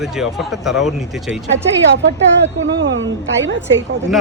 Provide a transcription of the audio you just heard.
যে অফারটা তারাও নিতে চাইছে। আচ্ছা, এই অফারটা কোনো টাইম আছে? না।